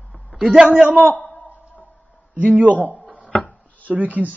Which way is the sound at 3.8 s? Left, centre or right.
Right.